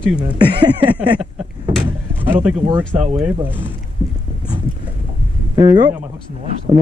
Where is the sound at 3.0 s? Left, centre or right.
Right.